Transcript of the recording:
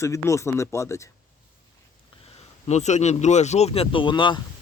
Відносно не падать. Ну, сьогодні 2 жовтня, то вона.